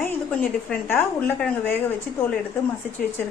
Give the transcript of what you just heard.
இது கொஞ்சம் டிஃப்ரெண்ட்டாக உருளைக்கிழங்கு வேக வச்சு தோல் எடுத்து மசிச்சு வச்சிருக்கேன்.